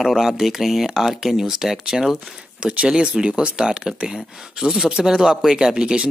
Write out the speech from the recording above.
और आप देख रहे हैं RK news tech channel. तो चलिए इस वीडियो को स्टार्ट करते हैं। तो दोस्तों, सबसे पहले तो आपको एक एप्लीकेशन